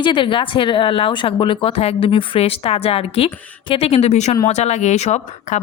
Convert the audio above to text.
নিজেদের গাছের লাউ শাক বলে কথা, একদমই ফ্রেশ তাজা আর কি, খেতে কিন্তু ভীষণ মজা লাগে এইসব খাবার।